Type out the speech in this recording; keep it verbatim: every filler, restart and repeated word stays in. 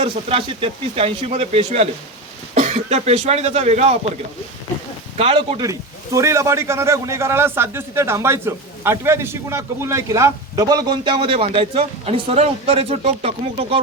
सतराशे तेहतीस ते ऐंशी मध्ये पेशवे आले. त्या पेशव्याने त्याचा वेगळा वापर केला. काळ कोठडी, चोरी लबाडी करणाऱ्या गुन्हेगाराला सात दिवस तिथे डांबायचं. आठव्या दिवशी गुन्हा कबूल नाही केला, डबल गोंत्यामध्ये बांधायचं आणि सरळ उत्तरेचं टोक टकमक टोकावर.